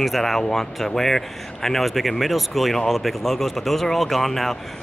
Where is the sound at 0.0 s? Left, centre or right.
Centre.